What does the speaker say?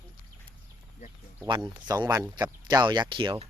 วันสองวันกับเจ้ายักษ์เขียว